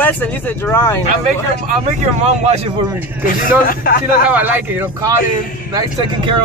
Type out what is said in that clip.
You said drying. I make your mom wash it for me because she knows how I like it. You know, cotton, nice taken care of.